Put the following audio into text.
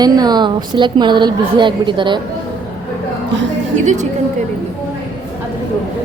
ಏನು ಸೆಲೆಕ್ಟ್ ಮಾಡೋದ್ರಲ್ಲಿ ಬ್ಯುಸಿ ಆಗಿಬಿಟ್ಟಿದ್ದಾರೆ. ಇದು ಚಿಕನ್ ಕರಿ.